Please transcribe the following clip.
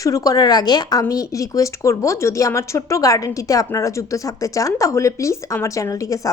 শুরু করার আগে আমি রিকোয়েস্ট করব, যদি আমার ছোট্ট গার্ডেনটিতে আপনারা যুক্ত থাকতে চান তাহলে প্লিজ আমার চ্যানেলটিকে।